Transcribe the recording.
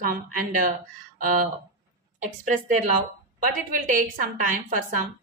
Come and express their love, but it will take some time for some.